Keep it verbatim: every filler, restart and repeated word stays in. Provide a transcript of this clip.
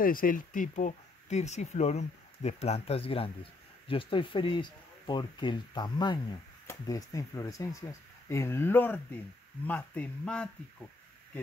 Es el tipo Thyrsiflorum de plantas grandes. Yo estoy feliz porque el tamaño de estas inflorescencias, el orden matemático que